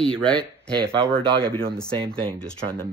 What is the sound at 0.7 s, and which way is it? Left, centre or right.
Speech, centre.